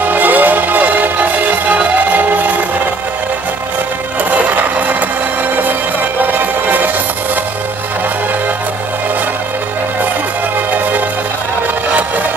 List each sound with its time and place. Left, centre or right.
0.1 s music: right
4.3 s music: right
6.3 s music: right